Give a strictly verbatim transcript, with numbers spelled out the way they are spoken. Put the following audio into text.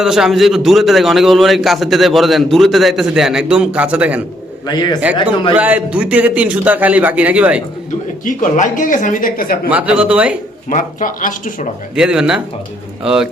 দর্শক, আমি যদি একটু দূরেতে দেখি, অনেকে বলবো অনেক কাছেতে দেয় বড় দেন, দূরেতে যাইতেছে দেন, একদম কাছে দেখেন। লাগিয়ে গেছে। একদম প্রায় দুই থেকে তিন সুতা খালি বাকি নাকি ভাই? দু- কি কর লাগিয়ে গেছে, আমি দেখতেছি আপনার। মাত্র কত ভাই? মাত্র আটশো টাকা। দিয়ে দিবেন না? হ্যাঁ, দিয়ে দিবেন। ওকে।